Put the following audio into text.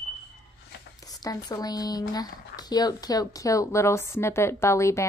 Stenciling, cute, cute, cute little snippet belly band.